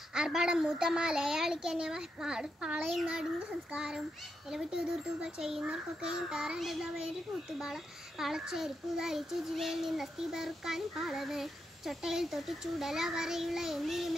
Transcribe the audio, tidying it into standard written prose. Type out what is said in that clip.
ആർഭാടം മൂത്ത മലയാളിക്ക് പാളയം നാടിന്റെ സംസ്കാരം. നിലവിട്ട് ദൂർത്തുകൾ ചെയ്യുന്നവർക്കൊക്കെയും പേറേണ്ടതവര് കൂത്തുപാള. പാളച്ചെരുപ്പു ധരിച്ചു ജില്ലയിൽ നിന്ന് അസ്ഥി പെറുക്കാനും പാളത്. ചൊട്ടയിൽ തൊട്ട് ചുടല വരെയുള്ള എന്തിനും.